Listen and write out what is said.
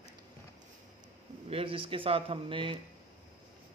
Viewers, इसके साथ हमने।